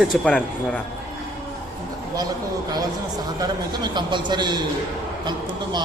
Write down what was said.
చెప్పాలనుకుంటున్నారా? వాళ్ళకు కావాల్సిన సహకారం అయితే మేము కంపల్సరీ కలుపుకుంటూ మా.